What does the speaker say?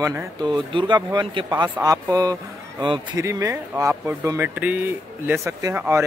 भवन है, तो दुर्गा भवन के पास आप फ्री में आप डोमेट्री ले सकते हैं और।